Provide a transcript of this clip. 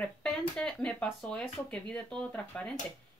Repente me pasó eso que vi de todo transparente.